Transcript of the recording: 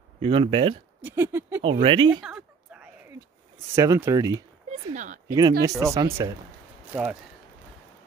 You're going to bed? Already? Yeah, I'm tired. 7:30. It is not. You're gonna miss the sunset. God.